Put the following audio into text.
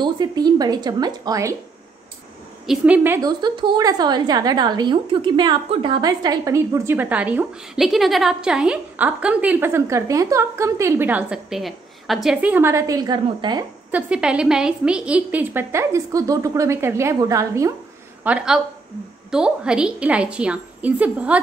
2 से 3 बड़े चम्मच ऑयल। इसमें मैं दोस्तों थोड़ा सा ऑयल ज़्यादा डाल रही हूँ क्योंकि मैं आपको ढाबा स्टाइल पनीर भुर्जी बता रही हूँ, लेकिन अगर आप चाहें, आप कम तेल पसंद करते हैं तो आप कम तेल भी डाल सकते हैं। अब जैसे ही हमारा तेल गर्म होता है, सबसे पहले मैं इसमें एक तेज पत्ता जिसको 2 टुकड़ों में कर लिया है वो डाल रही हूँ, और अब 2 हरी इलायचियाँ। इनसे बहुत